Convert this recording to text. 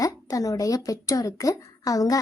தன்னுடைய பெற்றோருக்கு அவங்க.